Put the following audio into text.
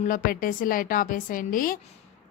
పెట్టేసి లైట్ ఆపేసేయండి.